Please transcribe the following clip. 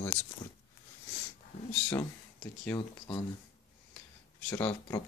Спорт. Ну все, такие вот планы. Вчера.